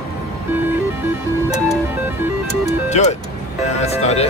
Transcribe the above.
Do it. That's not it.